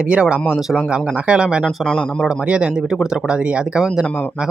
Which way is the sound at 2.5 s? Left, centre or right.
Right.